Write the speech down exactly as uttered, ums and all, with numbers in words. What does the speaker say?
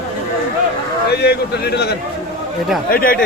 এই যে এই গোটা নেটে লাগান। এটা। এইটা এইটা।